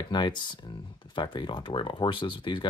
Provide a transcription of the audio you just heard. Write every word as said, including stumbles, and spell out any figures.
Knights and the fact that you don't have to worry about horses with these guys.